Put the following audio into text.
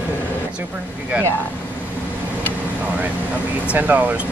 Super? You got it. Yeah. All right. That'll be $10.